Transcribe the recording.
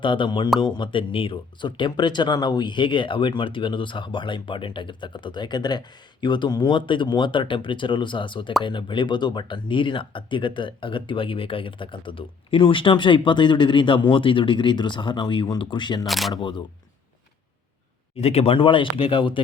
ಮಣ್ಣು ಮತ್ತು ನೀರು. ಸೊ ಟೆಂಪ್ರೇಚರ್ನ ನಾವು ಹೇಗೆ ಅವಾಯ್ಡ್ ಮಾಡ್ತೀವಿ ಅನ್ನೋದು ಸಹ ಬಹಳ ಇಂಪಾರ್ಟೆಂಟ್ ಆಗಿರ್ತಕ್ಕಂಥದ್ದು. ಯಾಕೆಂದರೆ ಇವತ್ತು 35, 36 ಟೆಂಪ್ರೇಚರಲ್ಲೂ ಸಹ ಸೌತೆಕಾಯಿನ ಬೆಳಿಬೋದು, ಬಟ್ ನೀರಿನ ಅಗತ್ಯವಾಗಿ ಬೇಕಾಗಿರ್ತಕ್ಕಂಥದ್ದು. ಇನ್ನು ಉಷ್ಣಾಂಶ 25 ಡಿಗ್ರಿಯಿಂದ 35 ಡಿಗ್ರಿ ಇದ್ದರೂ ಸಹ ನಾವು ಈ ಒಂದು ಕೃಷಿಯನ್ನು ಮಾಡ್ಬೋದು. ಇದಕ್ಕೆ ಬಂಡವಾಳ ಎಷ್ಟು ಬೇಕಾಗುತ್ತೆ?